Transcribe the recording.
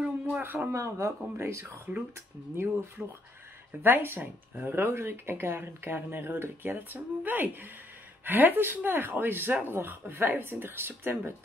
Goedemorgen allemaal, welkom bij deze gloednieuwe vlog. Wij zijn Roderick en Karin, Karin en Roderick. Ja, dat zijn wij. Het is vandaag alweer zaterdag 25 september.